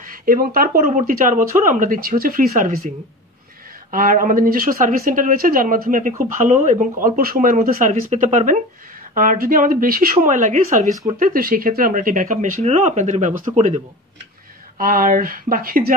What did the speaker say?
এবং তার পরবর্তী 4 বছর আমরা দিচ্ছি হচ্ছে ফ্রি সার্ভিসিং। আর আমাদের নিজস্ব সার্ভিস সেন্টার রয়েছে, যার মাধ্যমে আপনি খুব ভালো এবং অল্প সময়ের মধ্যে সার্ভিস পেতে পারবেন। আর যদি আমাদের বেশি সময় লাগে সার্ভিস করতে, তো সেই ক্ষেত্রে আমরা একটি ব্যাকআপ মেশিনেরও আপনাদের ব্যবস্থা করে দেবো। আর বাকি যা